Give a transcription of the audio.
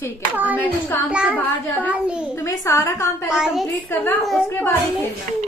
ठीक है, तो मैं कुछ काम से बाहर जा रही हूँ, तुम्हें सारा काम पहले कंप्लीट करना, उसके बाद ही खेलना।